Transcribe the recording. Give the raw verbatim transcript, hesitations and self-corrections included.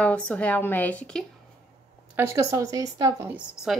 O Surreal Magic. Acho que eu só usei esse da Avon, isso. Só.